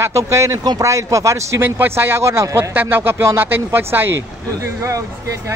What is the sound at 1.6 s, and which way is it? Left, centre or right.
Speech, right.